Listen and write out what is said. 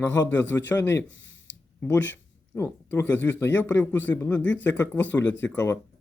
Нагадує звичайний борщ. Ну, трохи, звісно, є привкуси, ну дивіться, яка квасоля цікава.